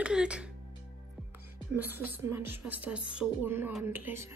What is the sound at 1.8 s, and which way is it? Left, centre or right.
A woman's voice, centre.